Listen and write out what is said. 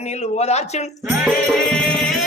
నీళ్లు ఓదార్చిండు.